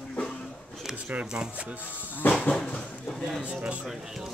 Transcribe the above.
Discard bounce this. Special.